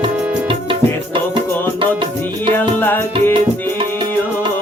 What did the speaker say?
Zetokkónot ziyán lage diyo